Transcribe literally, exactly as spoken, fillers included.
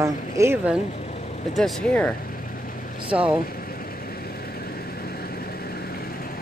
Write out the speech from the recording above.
Even, but this here. So.